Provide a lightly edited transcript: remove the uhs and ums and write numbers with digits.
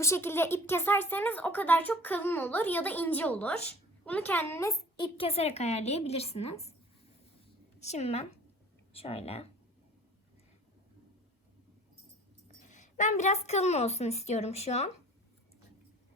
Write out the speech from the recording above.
Bu şekilde ip keserseniz o kadar çok kalın olur ya da ince olur. Bunu kendiniz ip keserek ayarlayabilirsiniz. Şimdi ben şöyle. Ben biraz kalın olsun istiyorum şu an.